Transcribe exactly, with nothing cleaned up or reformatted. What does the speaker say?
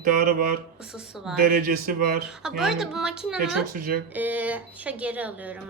Miktarı var, Isısı var. Derecesi var. Yani Ha, bu arada bu makinenin ya çok sıcak. e, şöyle geri alıyorum.